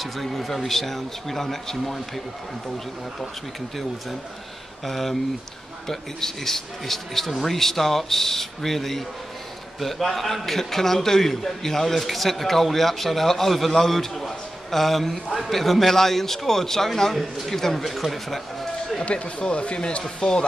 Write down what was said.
We're very sound. We don't actually mind people putting balls into our box. We can deal with them. But it's the restarts really that can undo you. You know, they've sent the goalie up, so they'll overload, a bit of a melee and scored. So, you know, give them a bit of credit for that. A few minutes before that.